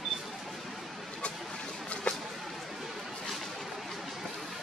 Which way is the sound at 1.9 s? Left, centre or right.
Left.